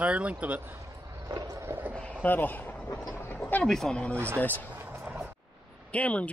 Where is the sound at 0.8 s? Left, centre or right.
Right.